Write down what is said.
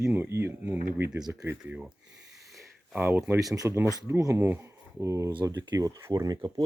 І, ну, не вийде закрити його. А от на 892-му, завдяки от формі капоту,